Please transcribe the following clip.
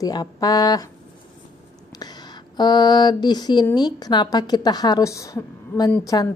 Apa. Di sini kenapa kita harus mencantumkan